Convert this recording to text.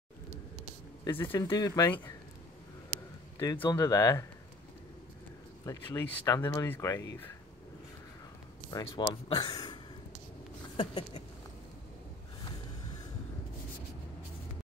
Visiting dude, mate. Dude's under there. Literally standing on his grave. Nice one.